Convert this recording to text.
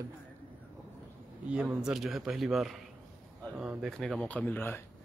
ये मंज़र जो है पहली बार देखने का मौका मिल रहा है।